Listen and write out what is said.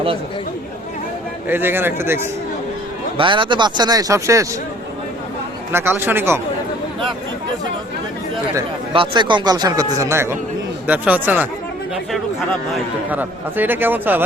এই যে এখানে একটা দেখছি, ভাইয়ের হাতে বাচ্চা নাই, সব শেষ না কালেকশনই কম? বাচ্চাই কম কালেকশন করতেছেন না এখন, ব্যবসা হচ্ছে না? ব্যবসা একটু খারাপ ভাই। একটু খারাপ। আচ্ছা, এটা কেমন চা ভাই?